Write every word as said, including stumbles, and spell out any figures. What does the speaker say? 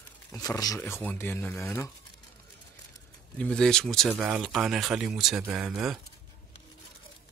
نفرجوا الاخوان ديالنا معنا. اللي ما دايرش متابعه للقناة يخلي متابعه معاه.